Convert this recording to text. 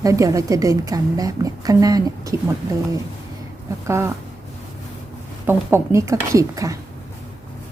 แล้วเดี๋ยวเราจะเดินการแลบเนี่ยข้างหน้าเนี่ยขีบหมดเลย แล้วก็ ตรงปกนี่ก็ขีบค่ะ